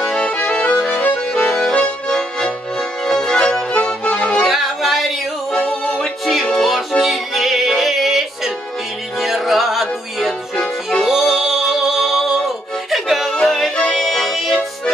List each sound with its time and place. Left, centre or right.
0.0 s accordion: centre
0.3 s accordion: left
3.1 s music: centre
4.5 s yodeling: centre
5.6 s music: left
6.0 s music: centre
10.5 s music: centre
11.1 s music: centre